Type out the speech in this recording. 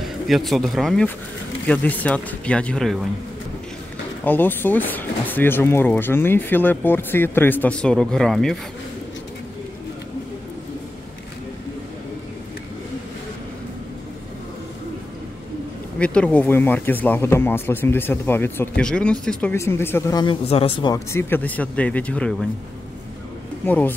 500 грамів 55 гривень. А лосось свіжоморожений, філе порції 340 грамів. Від торгової марки «Злагода» масло 72% жирності 180 грамів, зараз в акції 59 гривень. Морозиво.